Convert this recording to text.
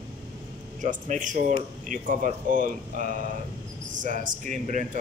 Just make sure you cover all the screen printer.